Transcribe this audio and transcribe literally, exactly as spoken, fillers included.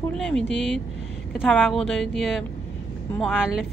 پول نمی‌دید که توقع دارید یه مؤلف.